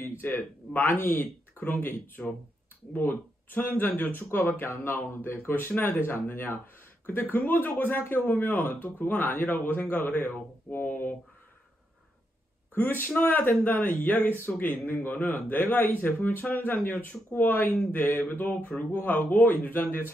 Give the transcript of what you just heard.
이제 많이 그런 게 있죠. 뭐 천연잔디로 축구화밖에 안 나오는데 그걸 신어야 되지 않느냐. 근데 근본적으로 생각해보면 또 그건 아니라고 생각을 해요. 그 신어야 된다는 이야기 속에 있는 거는 내가 이 제품이 천연잔디용 축구화인데도 불구하고 인조잔디에